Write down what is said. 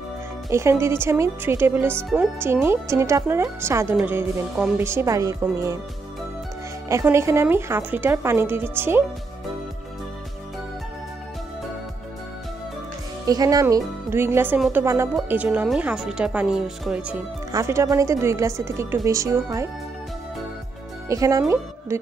এখানে দিয়ে দিচ্ছি আমি 3 টেবিল স্পুন চিনি। চিনিটা আপনারা স্বাদ অনুযায়ী দিবেন, কম বেশি বাড়িয়ে কমিয়ে। এখন এখানে আমি হাফ লিটার পানি দিয়ে দিচ্ছি। এখানে আমি 2 গ্লাসের মতো বানাবো, এই জন্য আমি হাফ লিটার পানি ইউজ করেছি। হাফ লিটার পানিতে 2 গ্লাসের থেকে একটু বেশিও হয়। এখানে আমি 2